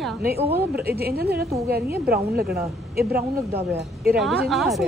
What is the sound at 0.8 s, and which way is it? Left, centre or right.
A woman's voice, right.